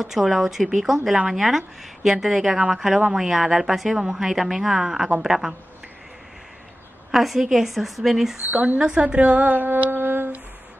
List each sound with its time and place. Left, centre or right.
0.0 s a woman's voice: centre
7.1 s a woman's voice: centre
8.5 s a woman's voice: right